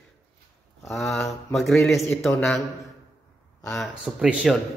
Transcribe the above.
Mag-release ito ng suppression.